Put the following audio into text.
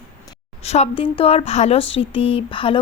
সব দিন তো আর ভালো স্মৃতি, ভালো।